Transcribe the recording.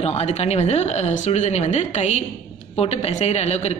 அதுக்காண்டி வந்து சுடுதண்ணி வந்து கை போட்டு பிசைகிற அளவுக்கு.